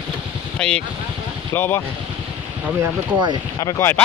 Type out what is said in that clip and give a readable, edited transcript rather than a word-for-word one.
พระเอก รอบ่ เอาไปครับ ไปก้อย เอาไปก้อย ไป